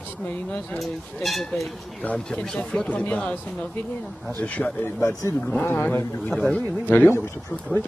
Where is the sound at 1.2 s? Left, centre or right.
Centre.